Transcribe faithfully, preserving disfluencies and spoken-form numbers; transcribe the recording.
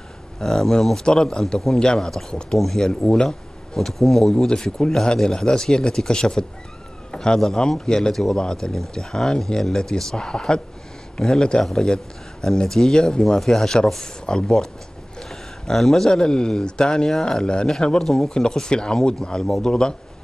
من المفترض أن تكون جامعة الخرطوم هي الأولى وتكون موجودة في كل هذه الأحداث، هي التي كشفت هذا الأمر، هي التي وضعت الامتحان، هي التي صححت، وهي التي أخرجت النتيجة بما فيها شرف البورد. المسألة الثانية، نحن برضو ممكن نخش في العمود مع الموضوع ده.